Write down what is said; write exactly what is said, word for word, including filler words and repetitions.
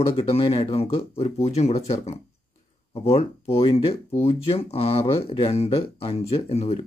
കൂടെ കിട്ടുന്നതിനായിട്ട് നമുക്ക് ഒരു പൂജ്യം കൂടെ ചേർക്കണം. അപ്പോൾ പോയിൻറ്റ് പൂജ്യം ആറ് രണ്ട് അഞ്ച് എന്ന് വരും.